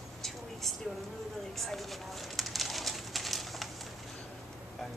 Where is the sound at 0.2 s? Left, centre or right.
Centre.